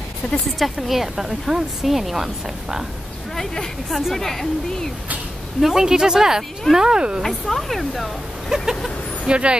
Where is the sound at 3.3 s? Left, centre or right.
Centre.